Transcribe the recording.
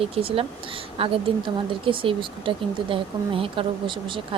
দেখিয়েছিলাম আগের দিন তোমাদেরকে, সেই বিস্কুটটা কিন্তু দেখো মেহেকারও বসে বসে।